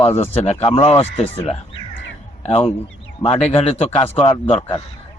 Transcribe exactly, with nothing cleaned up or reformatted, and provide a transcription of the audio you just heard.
পাওয়া যাচ্ছে না, কামলাও আসতেছে না। এবং মাঠে ঘাটে তো কাজ করার দরকার।